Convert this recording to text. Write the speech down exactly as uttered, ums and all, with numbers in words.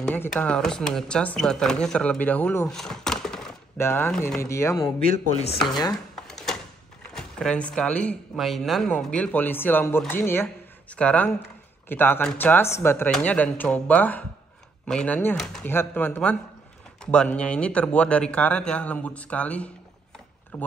Kita harus mengecas baterainya terlebih dahulu. Dan ini dia mobil polisinya. Keren sekali mainan mobil polisi Lamborghini ya. Sekarang kita akan cas baterainya dan coba mainannya. Lihat teman-teman, bannya ini terbuat dari karet ya, lembut sekali. Terbuat.